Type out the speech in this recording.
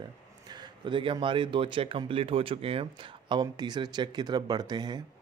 तो देखिए हमारे दो चेक कंप्लीट हो चुके हैं। अब हम तीसरे चेक की तरफ बढ़ते हैं।